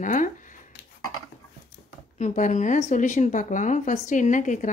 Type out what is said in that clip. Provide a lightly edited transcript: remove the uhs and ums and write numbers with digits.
பாருங்கள், சொல்யூஷன் பார்க்கலாம். ஃபஸ்ட்டு என்ன கேட்குறாங்க?